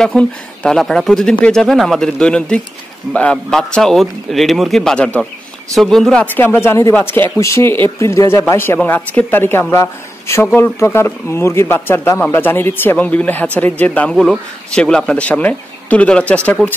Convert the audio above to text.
রাখুন, তাহলে আপনারা প্রতিদিন পেয়ে যাবেন আমাদের দৈনন্দিন বাচ্চা ও রেডি মুরগির বাজার দর। সো বন্ধুরা, আজকে আমরা জানিয়ে দেবো আজকে 21শে এপ্রিল 2022 এবং আজকের তারিখে আমরা সকল প্রকার মুরগির বাচ্চার দাম আমরা জানিয়ে দিচ্ছি এবং বিভিন্ন হ্যাচারির যে দামগুলো সেগুলো আপনাদের সামনে তুলে ধরার চেষ্টা করছি।